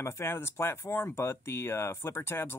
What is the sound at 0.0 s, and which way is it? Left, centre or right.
Speech, left.